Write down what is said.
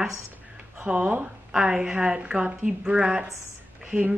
Last haul, I had got the Bratz pink.